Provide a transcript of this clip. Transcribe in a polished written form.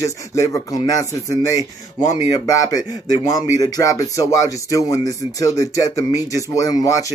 Just lyrical nonsense, and they want me to drop it. They want me to drop it, so I'm just doing this until the death of me. Just wouldn't watch it.